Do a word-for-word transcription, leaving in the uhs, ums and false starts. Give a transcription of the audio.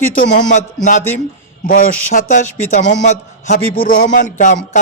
মোহাম্মদ নাদিম, বয়স সাতাশ, পিতা মোহাম্মদ হাবিবুর রহমান, গ্রাম।